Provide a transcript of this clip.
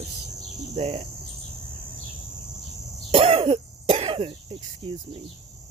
That, excuse me.